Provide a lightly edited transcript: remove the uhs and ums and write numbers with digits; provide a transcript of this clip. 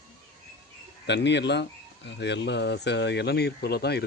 தண்ணியெல்லாம் எல்லா இளநீர் போல தான்.